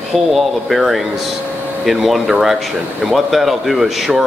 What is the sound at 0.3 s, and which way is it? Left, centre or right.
Speech, centre.